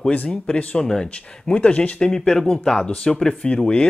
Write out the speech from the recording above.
Coisa impressionante. Muita gente tem me perguntado se eu prefiro